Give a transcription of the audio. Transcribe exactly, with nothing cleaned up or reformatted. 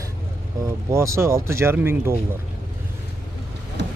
Баасы алты жарым миң доллар.